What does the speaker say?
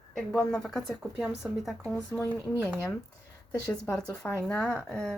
Jak byłam na wakacjach, kupiłam sobie taką z moim imieniem. Też jest bardzo fajna.